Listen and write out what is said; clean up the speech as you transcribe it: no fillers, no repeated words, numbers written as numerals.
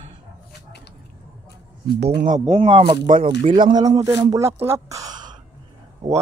Bunga-bunga, magbilang na lang mo tayo ng bulaklak.